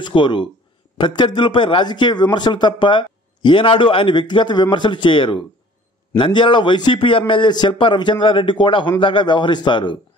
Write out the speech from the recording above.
చేసుకోరు. ప్రత్యర్థులపై రాజకీయ విమర్శలు తప్ప ఏనాడు ఆయన వ్యక్తిగత విమర్శలు చేయరు. నంద్యాలలో వైసీపీ ఎమ్మెల్యే శిల్పా రవిచంద్రారెడ్డి కూడా హుందాగా వ్యవహరిస్తారు.